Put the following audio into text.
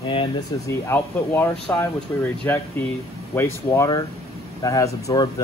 And this is the output water side, which we reject the wastewater that has absorbed